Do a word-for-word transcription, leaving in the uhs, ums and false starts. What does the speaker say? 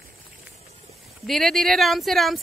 धीरे धीरे, आराम से आराम से।